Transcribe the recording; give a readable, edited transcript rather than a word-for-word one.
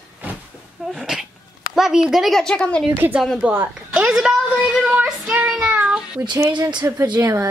Levy, you're gonna go check on the new kids on the block. Isabel's even more scary now. We changed into pajamas.